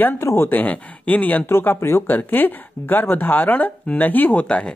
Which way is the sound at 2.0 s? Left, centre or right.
Left.